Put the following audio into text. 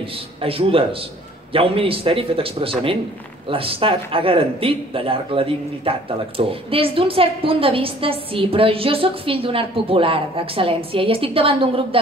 Ajudes. Hi ha un ministeri fet expressament. L'Estat ha garantit de llarg la dignitat de l'actor. Des d'un cert punt de vista sí, però jo sóc fill d'un art popular, d'excel·lència, i estic davant d'un grup de